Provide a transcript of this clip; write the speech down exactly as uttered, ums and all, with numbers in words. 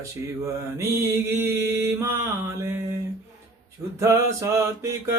ಶಿವನಿಗಿ ಮಾಲೆ. ಶುದ್ಧ ಸಾತ್ವಿಕ.